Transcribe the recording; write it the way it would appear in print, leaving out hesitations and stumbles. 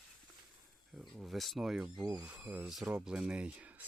Весною був зроблений.